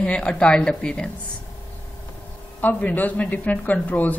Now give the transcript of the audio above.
हैं अ tiled appearance. अब Windows में डिफरेंट कंट्रोल्स।